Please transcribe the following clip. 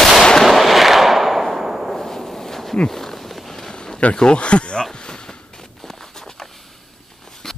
Kind of cool. Yeah.